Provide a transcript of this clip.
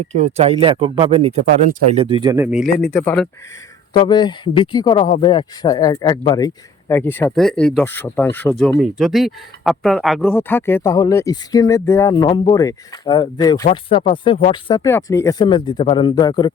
কেউ চাইলে এককভাবে নিতে পারেন, চাইলে দুইজনে মিলে নিতে পারেন। তবে বিক্রি করা হবে একবারেই একই সাথে এই 10 শতাংশ জমি। যদি আপনার আগ্রহ থাকে তাহলে স্ক্রিনে দেওয়া নম্বরে যে হোয়াটসঅ্যাপ আছে, হোয়াটসঅ্যাপে আপনি SMS দিতে পারেন। দয়া করে।